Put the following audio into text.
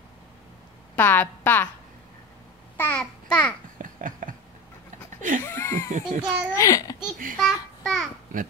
Papá. Papá. Ti papá.